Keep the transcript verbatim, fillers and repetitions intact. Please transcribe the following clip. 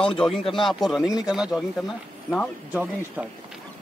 Jogging करना, आपको running नहीं करना, जॉगिंग करना। Now jogging start.